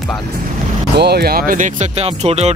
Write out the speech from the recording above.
तो यहाँ पे देख सकते हैं आप छोटे।